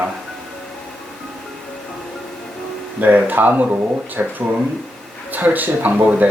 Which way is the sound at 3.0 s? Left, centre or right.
Right.